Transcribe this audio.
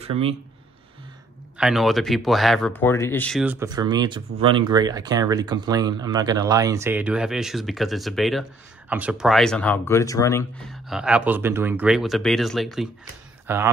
For me, I know other people have reported issues, but for me, it's running great. I can't really complain. I'm not gonna lie and say I do have issues because it's a beta. I'm surprised on how good it's running. Apple's been doing great with the betas lately.